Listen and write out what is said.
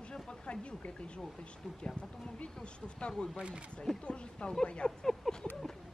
Уже подходил к этой желтой штуке, а потом увидел, что второй боится, и тоже стал бояться.